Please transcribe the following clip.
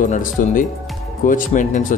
నడుస్తుంది. Coach maintenance.